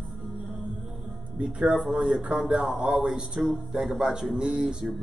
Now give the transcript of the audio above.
Be careful on your come down always too. Think about your knees, your